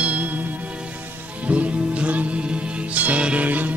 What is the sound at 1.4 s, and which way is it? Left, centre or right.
Music, right.